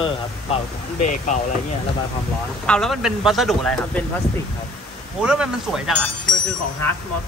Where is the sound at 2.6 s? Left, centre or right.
Centre.